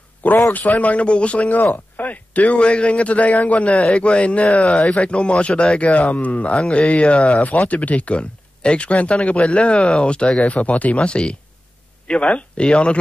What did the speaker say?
God dag, Svein Magne Bore som ringer. Hei. Du, jeg ringer til deg angående jeg var inne, jeg fikk nummeret til deg i Frati-butikken. Jeg skulle hente noen briller hos deg for et par timer siden. Ja vel? I Arne.